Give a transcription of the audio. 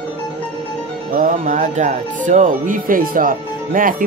Oh my god. So, we faced off Matthew.